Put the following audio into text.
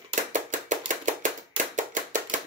(no speech)